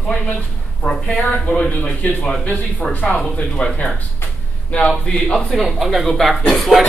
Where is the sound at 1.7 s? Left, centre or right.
Left.